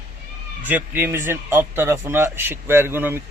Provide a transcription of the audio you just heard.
Cepliğimizin alt tarafına şık ve ergonomik.